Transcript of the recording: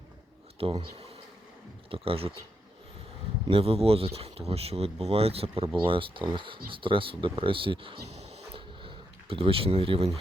Хто, як то кажуть, не вивозить того, що відбувається, перебуває в станах стресу, депресії, підвищений рівень.